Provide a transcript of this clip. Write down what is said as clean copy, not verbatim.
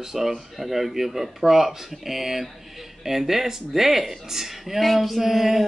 So I gotta give her props, and that's that. You know what I'm saying?